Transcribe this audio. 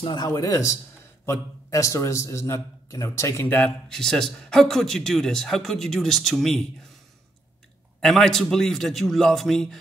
Not how it is. But Esther is not, taking that. She says, how could you do this? How could you do this to me? Am I to believe that you love me?